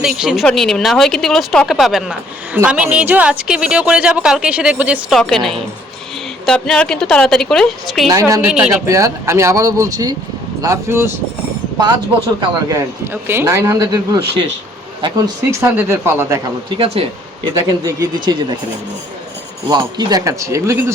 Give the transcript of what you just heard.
Screenshot নিয়ে নেবেন, না হয় কিন্তু এগুলো স্টকে পাবেন না। আমি নিজেও আজকে ভিডিও করে যাব, কালকে এসে দেখবো যে স্টকে নেই। তো আপনারা কিন্তু তাড়াতাড়ি করে স্ক্রিনশট নিয়ে 900 টাকা নেবেন। পেয়ার। আমি আবারও বলছি, রাফিউজ 5 বছর কালার গ্যারান্টি। 900-এর গুলো শেষ, এখন 600-এর পালা দেখাবো, ঠিক আছে? এ দেখেন, দেখিয়ে দিচ্ছি, এই যে দেখেন এগুলো, ওয়াও কি দেখাচ্ছি, এগুলো কিন্তু।